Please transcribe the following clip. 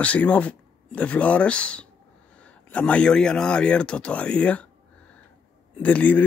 Racimo de flores, la mayoría no ha abierto todavía, de libre.